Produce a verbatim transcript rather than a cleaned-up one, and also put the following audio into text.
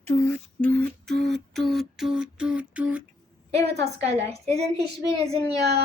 Tut tut tut tut tut tut tut. Evet askerler, sizin hiçbirinizin ya.